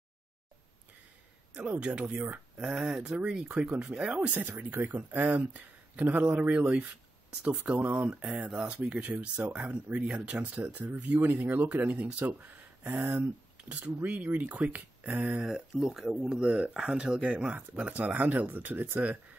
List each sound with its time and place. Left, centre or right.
1.5 s speech: right
4.2 s speech: right
10.6 s speech: right
13.7 s speech: right
15.4 s speech: centre
16.3 s speech: right